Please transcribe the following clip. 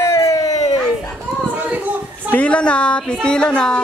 Pila na, pipila na.